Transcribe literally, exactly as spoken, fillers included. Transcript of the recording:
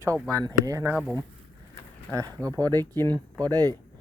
ชอบหว่านแหนะครับผม อ่ะก็พอได้กินพอได้